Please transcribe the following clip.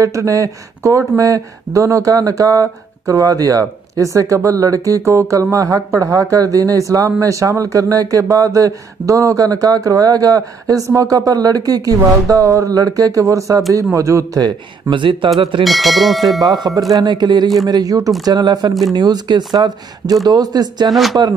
ने कोर्ट में दोनों का निकाह करवा दिया। इससे कबल लड़की को कलमा हक पढ़ाकर दीन इस्लाम में शामिल करने के बाद दोनों का निकाह करवाया गया। इस मौका पर लड़की की वालदा और लड़के के वुरसा भी मौजूद थे। मज़ीद ताज़ा तरीन खबरों से बाखबर रहने के लिए रहिए मेरे YouTube channel FNB news के साथ। जो दोस्त इस चैनल पर।